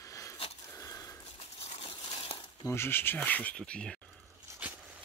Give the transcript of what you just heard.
Може, ще щось тут є.